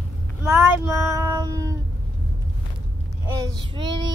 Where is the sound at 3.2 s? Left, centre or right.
Centre.